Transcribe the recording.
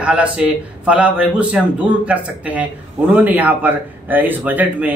हालत से, फलाह बहबूद से हम दूर कर सकते हैं। उन्होंने यहाँ पर इस बजट में।